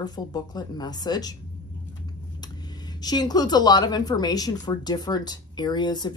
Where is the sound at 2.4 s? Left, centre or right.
Centre.